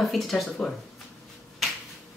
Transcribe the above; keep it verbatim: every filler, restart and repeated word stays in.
My feet to touch the floor.